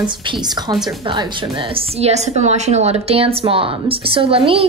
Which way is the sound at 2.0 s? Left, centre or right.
Centre.